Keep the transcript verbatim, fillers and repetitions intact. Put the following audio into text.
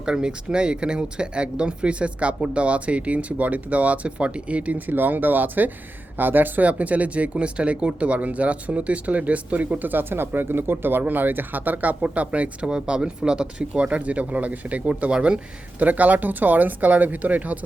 প্রকার মিক্সড নাই। এখানে হচ্ছে একদম ফ্রি সাইজ কাপড় দেওয়া আছে, এইটি ইঞ্চি বডিতে দেওয়া আছে, ফর্টি এইট ইঞ্চি লং দেওয়া আছে। That's why আপনি চাইলে যে কোনো স্টাইলে করতে পারবেন। যারা সুন্নতি স্টাইলে ড্রেস তৈরি করতে চাচ্ছেন, আপনারা কিন্তু করতে পারবেন। আর এই যে হাতার কাপড়টা আপনারা এক্সট্রাভাবে পাবেন, ফুল হাতা, থ্রি কোয়ার্টার, যেটা ভালো লাগে সেটাই করতে পারবেন। তো এটা কালারটা হচ্ছে অরেঞ্জ কালারের ভিতরে, এটা হচ্ছে।